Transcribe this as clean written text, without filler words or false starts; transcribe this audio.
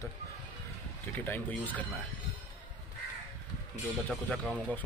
तक, क्योंकि टाइम को यूज़ करना है। जो बचा कुचा काम होगा उसको।